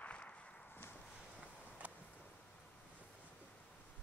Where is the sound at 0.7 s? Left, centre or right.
Left.